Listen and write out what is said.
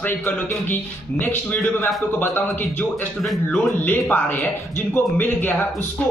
Subscribe कर लो, क्योंकि next video में मैं आप लोग को बताऊंगा कि जो स्टूडेंट लोन ले पा रहे हैं, जिनको मिल गया है, उसको।